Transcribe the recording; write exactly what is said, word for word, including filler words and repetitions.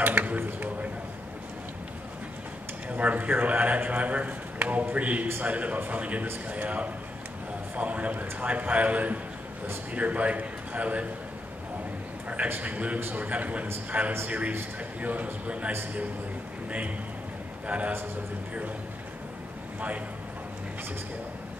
Out the booth as well right now. We have our Imperial A T A T driver. We're all pretty excited about finally getting this guy out. Uh, following up the TIE pilot, the speeder bike pilot, um, our X-Wing Luke. So we're kind of going this pilot series type deal, and it was really nice to get one of the main badasses of the Imperial Might on six scale.